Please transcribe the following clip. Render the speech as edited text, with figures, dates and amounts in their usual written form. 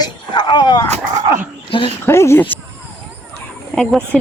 হয়ে গিয়েছে। একবার।